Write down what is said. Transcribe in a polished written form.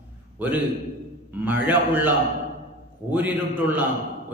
ഒരു മഴ ഉള്ള കൂരിരുട്ടുള്ള.